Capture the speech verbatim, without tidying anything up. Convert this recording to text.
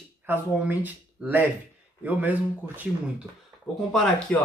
Razoavelmente leve. Eu mesmo curti muito. Vou comparar aqui, ó.